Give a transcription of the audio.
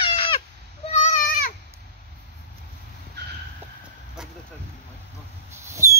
Тепер буде ще знімати.